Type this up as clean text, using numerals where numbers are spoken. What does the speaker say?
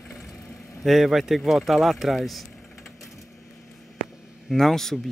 É, vai ter que voltar lá atrás. Não subiu.